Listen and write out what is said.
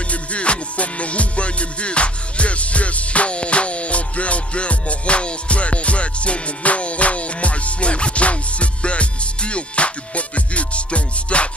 Hits from the who banging hits. Yes, yes, y'all, down, down my halls, plaques on the wall. My slow roll, sit back and still kick it, but the hits don't stop.